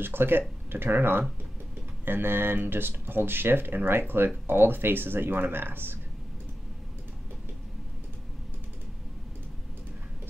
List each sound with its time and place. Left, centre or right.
0.0 s speech: right